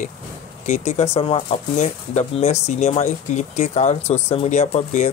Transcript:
केतिका शर्मा अपने डब में सिनेमाई क्लिप के कारण सोशल मीडिया पर बेहद।